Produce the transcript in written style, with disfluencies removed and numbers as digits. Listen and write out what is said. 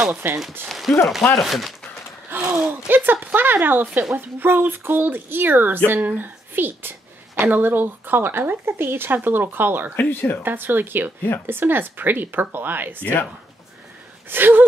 Elephant. You got a plaid elephant. Oh, it's a plaid elephant with rose gold ears and feet. And a little collar. I like that they each have the little collar. I do too. That's really cute. Yeah. This one has pretty purple eyes, too. Yeah. So